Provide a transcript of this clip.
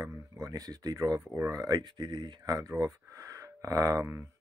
or an SSD drive or a HDD hard drive.